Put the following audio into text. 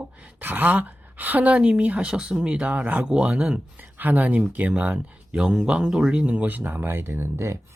다 하나님이 하셨습니다 라고 하는 하나님께만 영광 돌리는 것이 남아야 되는데,